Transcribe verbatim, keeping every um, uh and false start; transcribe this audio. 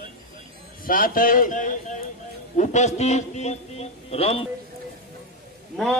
साथै उपस्थित रम म।